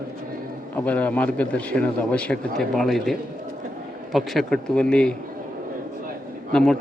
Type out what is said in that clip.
ಅವರ ಮಾರ್ಗದರ್ಶನದ ಅವಶ್ಯಕತೆ ಭಾಳ ಇದೆ. ಪಕ್ಷ ಕಟ್ಟುವಲ್ಲಿ ನಮ್ಮ.